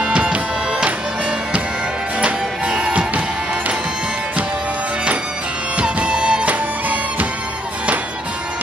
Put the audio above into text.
(no speech)